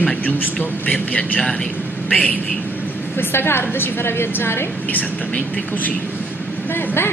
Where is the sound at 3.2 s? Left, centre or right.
Left.